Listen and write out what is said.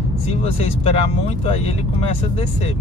Se você esperar muito, aí ele começa a descer.